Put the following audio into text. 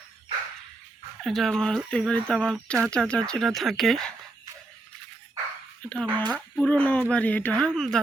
এটা আমার এই বাড়িতে আমার চাচা চাচিরা থাকে। এটা আমার পুরনো বাড়ি, এটা।